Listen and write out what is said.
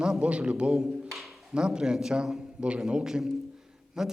На Божу любов, на прийняття Божої науки, на